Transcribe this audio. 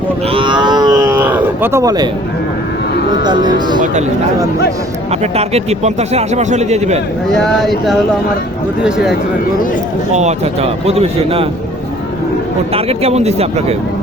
কত বলে? 45। 45। আপনার টার্গেট কি 50-এর আশেপাশে হলে দিয়ে দিবেন? ভাইয়া, এটা হলো আমার প্রতিবেশীর একজনের গরু। ও আচ্ছা আচ্ছা, প্রতিবেশী না। ও টার্গেট কেমন দিচ্ছে আপনাকে?